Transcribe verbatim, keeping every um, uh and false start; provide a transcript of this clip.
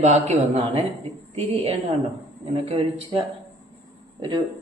ബാക്കി വന്നതാണ്. ഇത്തിരി വേണ്ട, കണ്ടോ, ഇങ്ങനെയൊക്കെ ഒരു ഇച്ചിരി ഒരു.